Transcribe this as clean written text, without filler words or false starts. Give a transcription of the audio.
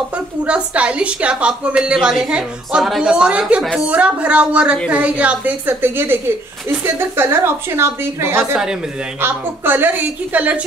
पर पूरा stylish cap आपको मिलने वाले हैं और बोरे के बोरा भरा हुआ रखा है, ये आप देख सकते हैं। ये देखिए इसके अंदर कलर ऑप्शन आप देख रहे हैं, बहुत सारे मिल जाएंगे आपको। कलर एक ही कलर।